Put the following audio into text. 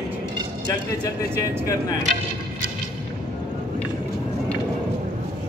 चलते चलते चेंज करना है।